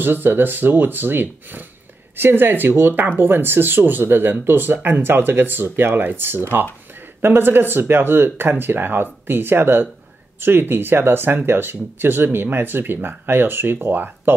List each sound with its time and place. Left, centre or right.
0.0 s speech: right